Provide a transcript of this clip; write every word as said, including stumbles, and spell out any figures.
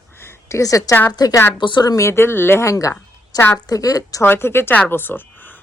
ঠিক আছে? চার থেকে আট বছরের মেয়েদের লেহেঙ্গা, চার থেকে ছয় থেকে চার বছর।